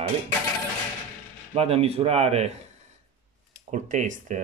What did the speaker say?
Vado a misurare col tester.